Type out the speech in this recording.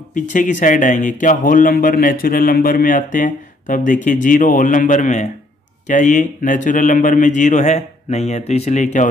पीछे की साइड आएंगे, क्या whole number natural number में आते हैं? तो अब देखिए 0 होल नंबर में है, क्या ये नेचुरल नंबर में 0 है? नहीं है, तो इसलिए क्या हो